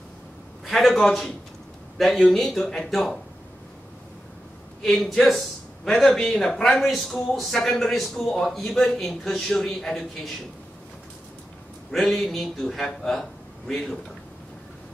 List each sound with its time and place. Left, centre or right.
0.7 s a man's voice: centre
4.8 s a man's voice: centre
11.9 s a man's voice: centre